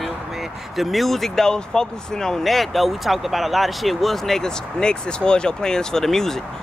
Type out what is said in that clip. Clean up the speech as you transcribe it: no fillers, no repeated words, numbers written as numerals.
Man, the music though, focusing on that though, we talked about a lot of shit. What's next as far as your plans for the music?